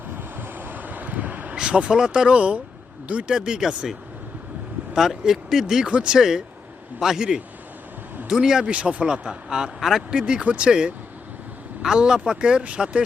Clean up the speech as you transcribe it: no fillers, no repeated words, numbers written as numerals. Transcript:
সফলতারও দুইটা দিক আছে। তার একটি দিক হচ্ছে বাহিরে দুনিয়াবি সফলতা, আর আরেকটি দিক হচ্ছে আল্লাহ পাকের সাথে।